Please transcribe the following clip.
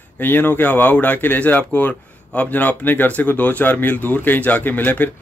कहीं ये ना हो कि हवा उड़ा के ले जाए आपको और आप जनाब अपने घर से कोई 2-4 मील दूर कहीं जाके मिले फिर।